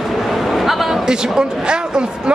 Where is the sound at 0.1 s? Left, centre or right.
Centre.